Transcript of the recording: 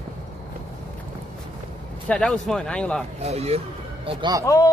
Chat, that was fun. I ain't gonna lie. Oh yeah. Oh God. Oh.